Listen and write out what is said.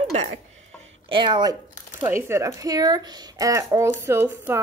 Handbag. And I like place it up here. And I also